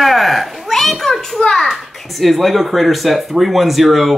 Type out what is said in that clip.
Lego truck! This is LEGO Creator Set 310.